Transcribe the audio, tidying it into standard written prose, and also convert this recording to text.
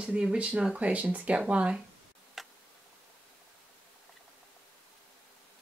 To the original equation to get y.